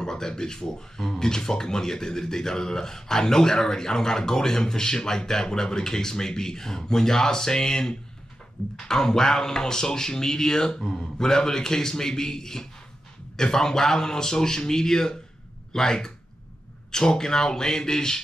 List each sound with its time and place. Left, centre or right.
0.0 s speech: centre
10.8 s speech: centre
11.1 s speech: centre